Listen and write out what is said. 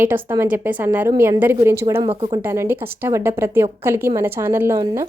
వస్తామని చెప్పేసి అన్నారు. మీ అందరి గురించి కూడా మొక్కుకుంటానండి. కష్టపడ్డ ప్రతి ఒక్కరికి మన ఛానల్లో ఉన్న.